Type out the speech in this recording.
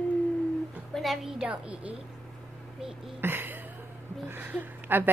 Whenever you don't eat, me eat, me eat.